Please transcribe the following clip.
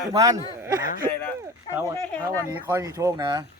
พัน ถ้าวันนี้ค่อยมีโชคนะ